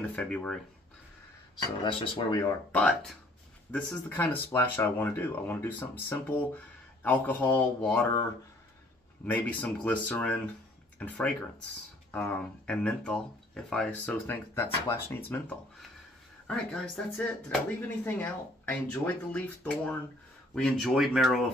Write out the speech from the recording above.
Of February. So that's just where we are. But this is the kind of splash I want to do. I want to do something simple: alcohol, water, maybe some glycerin, and fragrance, and menthol if I so think that splash needs menthol. All right, guys, that's it. Did I leave anything out? I enjoyed the Leafthorn. We enjoyed Marrow of